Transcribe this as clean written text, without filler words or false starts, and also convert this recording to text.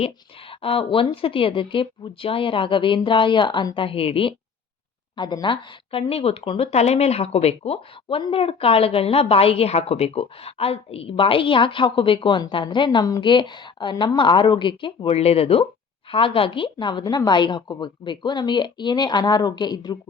ಒಂದು ಸತಿ ಅದಕ್ಕೆ ಪೂಜ್ಯಾಯ ರಾಘವೇಂದ್ರಾಯ ಅಂತ ಹೇಳಿ ಅದನ್ನು ಕಣ್ಣಿಗೆ ಒತ್ಕೊಂಡು ತಲೆ ಮೇಲೆ ಹಾಕೋಬೇಕು. ಒಂದೆರಡು ಕಾಳುಗಳನ್ನ ಬಾಯಿಗೆ ಹಾಕೋಬೇಕು. ಅದು ಬಾಯಿಗೆ ಯಾಕೆ ಹಾಕೋಬೇಕು ಅಂತ ಅಂದರೆ ನಮಗೆ ನಮ್ಮ ಆರೋಗ್ಯಕ್ಕೆ ಒಳ್ಳೆಯದದು. ಹಾಗಾಗಿ ನಾವು ಅದನ್ನು ಬಾಯಿಗೆ ಹಾಕ್ಕೋಬೇಕು. ನಮಗೆ ಏನೇ ಅನಾರೋಗ್ಯ ಇದ್ದರೂ.